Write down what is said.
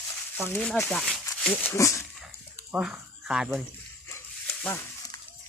ฝั่งนี้น่าจะ ขาดบน มา